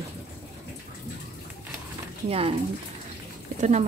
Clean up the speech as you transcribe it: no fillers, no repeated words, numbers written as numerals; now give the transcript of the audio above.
Yan. Ito naman.